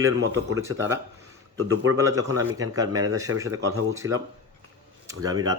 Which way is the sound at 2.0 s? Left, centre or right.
Centre.